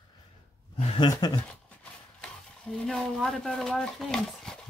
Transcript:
You know a lot about a lot of things.